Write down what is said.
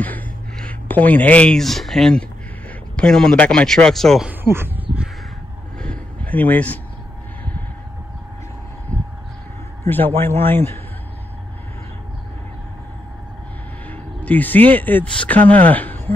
Pulling hays and putting them on the back of my truck. So, whew. Anyways, here's that white line. Do you see it? It's kind of, where